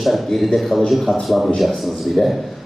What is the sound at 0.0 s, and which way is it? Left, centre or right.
A man's voice, centre.